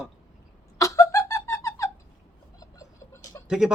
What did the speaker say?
되게.